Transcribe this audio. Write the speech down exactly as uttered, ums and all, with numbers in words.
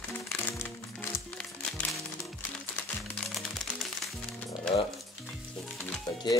Voilà, on finit le paquet.